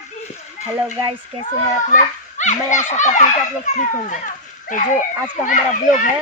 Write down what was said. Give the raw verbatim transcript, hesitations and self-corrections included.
Hello guys, कैसे हैं आप लोग? मैं आशा करता हूँ कि आप लोग ठीक होंगे। तो जो आज का हमारा ब्लॉग है।